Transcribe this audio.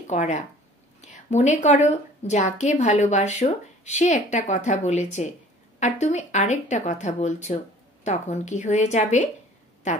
করা। মনে করো যাকে ভালোবাসো সে একটা কথা বলেছে আর তুমি আরেকটা কথা বলছো, তখন কি হয়ে যাবে? তা।